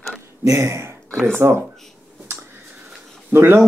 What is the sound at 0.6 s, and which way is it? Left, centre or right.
Speech, right.